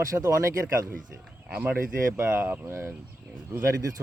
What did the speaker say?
আমার সাথে অনেকের কাজ হয়েছে। আমার এই যে রোজারিদের।